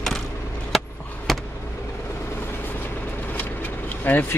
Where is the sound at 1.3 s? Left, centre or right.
Centre.